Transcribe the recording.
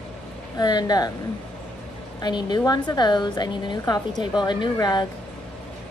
And I need new ones of those. I need a new coffee table, a new rug.